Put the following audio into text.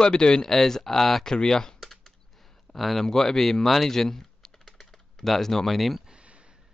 What I'll be doing is a career, and I'm going to be managing, that is not my name.